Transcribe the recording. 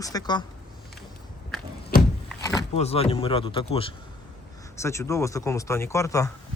Акустика. По задньому ряду також все чудово, в такому стані карта.